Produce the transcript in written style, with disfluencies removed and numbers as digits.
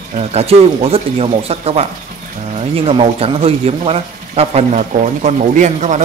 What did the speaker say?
Cá trê cũng có rất là nhiều màu sắc các bạn. Đấy, nhưng mà màu trắng nó hơi hiếm các bạn ạ. Đa phần là có những con màu đen các bạn.